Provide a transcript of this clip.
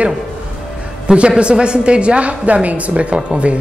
Porque a pessoa vai se entediar rapidamente sobre aquela conversa.